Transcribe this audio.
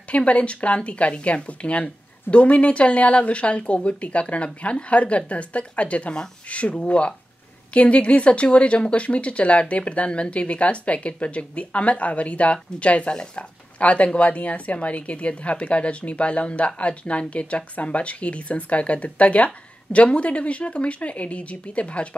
8 ब'रें च क्रांतिकारी गैंह पुट्टियां न। 2 म्हीने चलने आह्ला विशाल कोविड टीकाकरण अभियान हर घर दस्तक अज्जै थमां शुरू होआ। केंद्री गृह सचिव होरें जम्मू कश्मीर च चला'रदे प्रधानमंत्री विकास पैकेज प्रोजेक्ट दी अमलावरी दा जायजा लैता। आतंकवादिएं आसेआ मारी गेदी अध्यापिका रजनी बाला हुंदा अज्ज नानके चक्क सांबा च खीरी संस्कार करी दित्ता गेआ। जम्मू दे divisional commissioner, ADGP ते भाजपा।